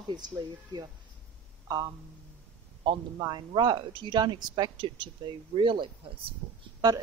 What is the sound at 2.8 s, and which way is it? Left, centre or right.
Speech, right.